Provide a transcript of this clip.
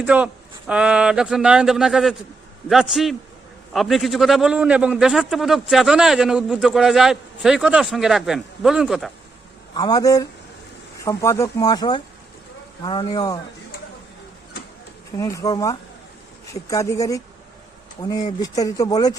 তো ডক্টর নারায়ণ দেবনাথ কাছে যাচ্ছি, আপনি কিছু কথা বলুন এবং দেশাত্মবোধক চেতনায় যেন উদ্বুদ্ধ করা যায় সেই কথার সঙ্গে রাখবেন। বলুন কথা। আমাদের সম্পাদক মহাশয় মাননীয় সুনীল শর্মা, শিক্ষাধিকারিক, উনি বিস্তারিত বলেছেন।